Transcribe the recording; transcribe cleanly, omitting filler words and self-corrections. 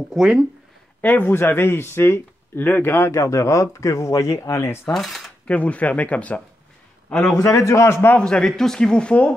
Queen. Et vous avez ici le grand garde-robe que vous voyez à l'instant, que vous le fermez comme ça. Alors, vous avez du rangement, vous avez tout ce qu'il vous faut.